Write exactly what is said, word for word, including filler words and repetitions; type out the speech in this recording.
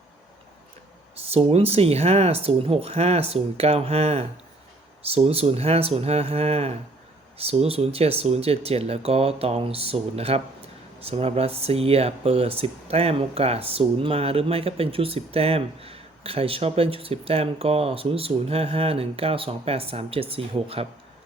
ศูนย์ สี่ ห้า ศูนย์ หก ห้า ศูนย์ เก้า ห้า ศูนย์ ศูนย์ ห้า ศูนย์ ห้า ห้า ศูนย์ ศูนย์ เจ็ด ศูนย์ เจ็ด เจ็ด แล้วก็ตองศูนย์นะครับ สำหรับรัสเซียเปิด สิบ แต้มโอกาส ศูนย์ มาหรือไม่ก็เป็นชุด สิบ แต้ม ใครชอบเล่นชุด สิบ แต้มก็ ศูนย์ ศูนย์ ห้า ห้า หนึ่ง เก้า สอง แปด สาม เจ็ด สี่ หก ครับ